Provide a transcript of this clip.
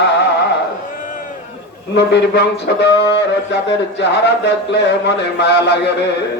নবীর বংশধর যাদের চেহারা দেখলে মনে মায়া লাগে রে।